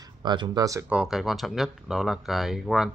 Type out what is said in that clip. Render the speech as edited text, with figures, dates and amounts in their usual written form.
Và chúng ta sẽ có cái quan trọng nhất, đó là cái.